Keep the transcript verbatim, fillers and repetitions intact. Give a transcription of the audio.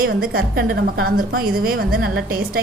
வந்து கற்கண்டு நம்ம கலந்துருக்கோம். இதுவே வந்து நல்லா டேஸ்ட்டாக.